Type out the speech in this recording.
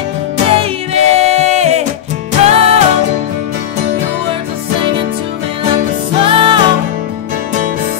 Baby, oh, your words are singing to me like a song.